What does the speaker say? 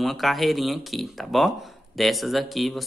Uma carreirinha aqui, tá bom? Dessas aqui,